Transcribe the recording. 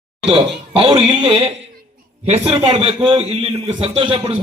ಅವರು ಇಲ್ಲಿ ಹೆಸರು ಮಾಡಬೇಕು, ಇಲ್ಲಿ ನಿಮ್ಗೆ ಸಂತೋಷ ಪಡಿಸ್ಬೇಕು.